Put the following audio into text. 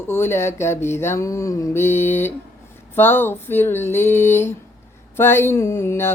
লাকা বিযামবি ফাগফির লি ফাইন্নাহু।